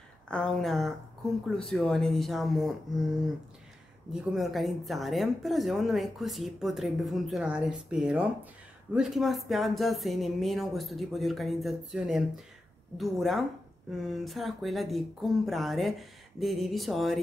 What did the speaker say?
A una conclusione, diciamo, di come organizzare, però secondo me così potrebbe funzionare, spero. L'ultima spiaggia, se nemmeno questo tipo di organizzazione dura, sarà quella di comprare dei divisori.